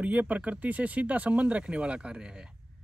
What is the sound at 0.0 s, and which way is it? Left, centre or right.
Speech, right.